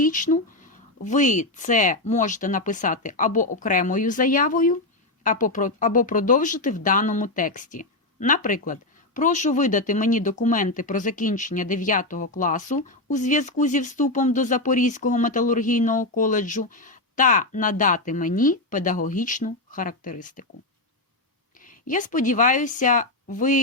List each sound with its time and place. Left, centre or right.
0.0 s speech: centre
21.6 s a woman's voice: centre